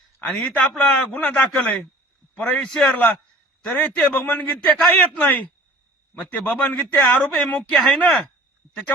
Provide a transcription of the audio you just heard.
आणि इथं आपला गुन्हा दाखल आहे परळी शहरला, तरी ते बबन गीते काय येत नाही. मग ते बबन गीते आरोपी मुख्य आहे ना त्याच्या.